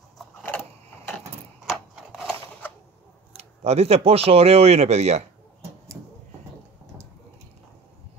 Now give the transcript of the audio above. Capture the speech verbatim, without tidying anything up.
Θα δείτε πόσο ωραίο είναι, παιδιά.